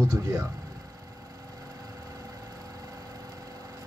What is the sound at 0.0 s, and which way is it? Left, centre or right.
Speech, right.